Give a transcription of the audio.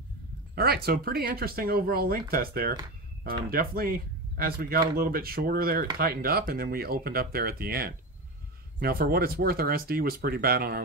All right, so pretty interesting overall length test there. Definitely, as we got a little bit shorter there, it tightened up, and then we opened up there at the end. Now, for what it's worth, our SD was pretty bad on our